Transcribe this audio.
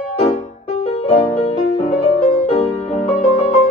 (no speech)